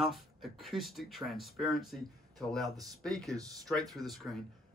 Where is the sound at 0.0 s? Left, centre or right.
Centre.